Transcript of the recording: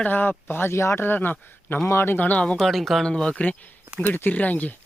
பாதி ஆடெல்லாம் நான் நம்ம ஆடும் காணும் அவங்க ஆடும் காணும்னு பார்க்குறேன். இங்கிட்டு திரிறாங்க.